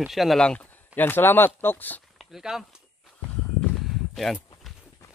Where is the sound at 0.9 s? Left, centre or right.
Left.